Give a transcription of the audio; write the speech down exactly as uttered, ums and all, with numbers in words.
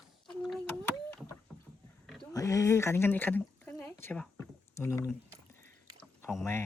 อะไรวะ เฮ้ยเฮ้ยเฮ้ยคันนี้คันนี้คันนี้ ข้างไหน ใช่ป่ะนู่นนู่นนู่นของแม่